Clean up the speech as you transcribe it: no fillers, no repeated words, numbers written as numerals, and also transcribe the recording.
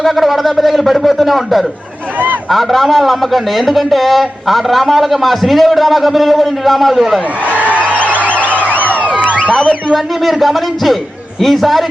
అక్కడ వడదెబ్బ దగ్గర పడిపోతూనే ఉంటారు. ఆ డ్రామాలు నమ్మకండి. ఎందుకంటే ఆ డ్రామాలకు మా శ్రీదేవి డ్రామా కంపెనీలో కూడా ఇన్ని డ్రామాలు చూడాలి. కాబట్టి ఇవన్నీ మీరు గమనించి ఈసారి.